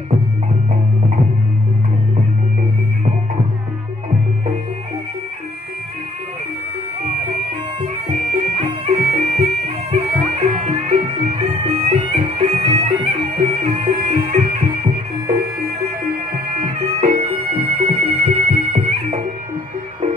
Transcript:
(no speech)